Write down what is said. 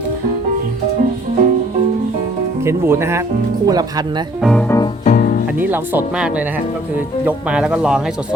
Kenwood นะฮะ คู่ละ1,000นะ อันนี้เราสดมากเลยนะฮะ ก็คือยกมาแล้วก็ลองให้สดๆ